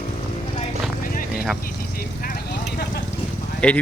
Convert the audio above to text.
นี่ครับ